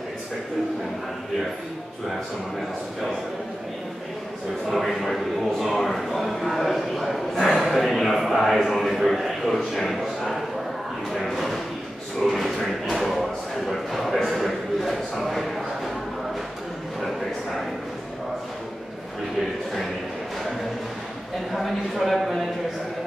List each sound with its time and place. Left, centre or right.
4.6 s a man's voice: centre
9.9 s a sound: centre
21.5 s speech: centre